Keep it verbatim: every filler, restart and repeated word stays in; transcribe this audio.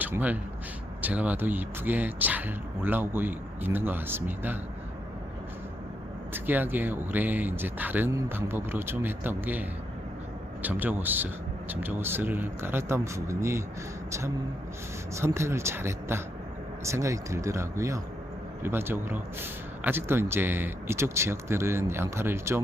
정말 제가 봐도 이쁘게 잘 올라오고 있는 것 같습니다. 특이하게 올해 이제 다른 방법으로 좀 했던 게 점적호스, 점적호스를 깔았던 부분이 참 선택을 잘했다 생각이 들더라고요. 일반적으로 아직도 이제 이쪽 지역들은 양파를 좀